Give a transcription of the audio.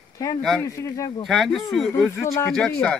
Yani Kendi suyu çıkacak o. Kendi suyu özü çıkacaksa.